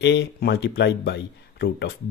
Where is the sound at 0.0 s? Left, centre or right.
Left.